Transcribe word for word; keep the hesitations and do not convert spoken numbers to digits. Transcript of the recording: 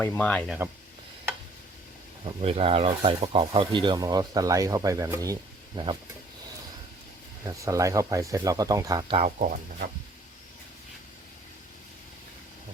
ไม่ไหม้นะครับ เวลาเราใส่ประกอบเข้าที่เดิมเราก็สไลด์เข้าไปแบบนี้นะครับ สไลด์เข้าไปเสร็จเราก็ต้องทากาวก่อนนะครับ